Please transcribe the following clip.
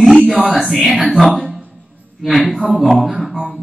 Lý do là sẽ thành Phật, Ngài cũng không gọi nó là con.